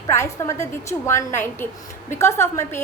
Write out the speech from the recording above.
Price তোমাদের দিচ্ছি 190 because of my.